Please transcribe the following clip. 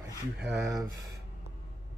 I do have